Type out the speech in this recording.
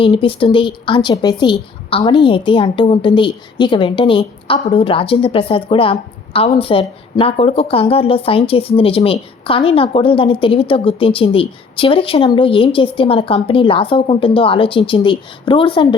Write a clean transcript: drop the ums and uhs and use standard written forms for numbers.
వినిపిస్తుంది అని చెప్పేసి అవని అయితే అంటూ ఉంటుంది. ఇక వెంటనే అప్పుడు రాజేంద్ర ప్రసాద్ కూడా, అవును సార్, నా కొడుకు కంగారులో సైన్ చేసింది నిజమే, కానీ నా కోడలు దాన్ని తెలివితో గుర్తించింది. చివరి క్షణంలో ఏం చేస్తే మన కంపెనీ లాస్ అవ్వకుంటుందో ఆలోచించింది. Rules and